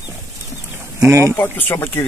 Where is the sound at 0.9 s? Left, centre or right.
Right.